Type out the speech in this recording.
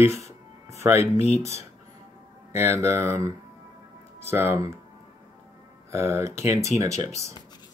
Fried meat and some cantina chips.